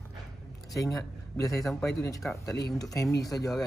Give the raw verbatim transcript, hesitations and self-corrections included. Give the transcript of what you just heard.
Saya ingat bila saya sampai tu dia cakap tak boleh, untuk family saja kan.